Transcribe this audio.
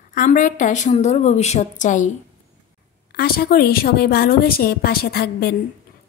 আমরা একটা সুন্দর ভবিষ্যৎ চাই। আশা করি সবাই ভালোবেসে পাশে থাকবেন।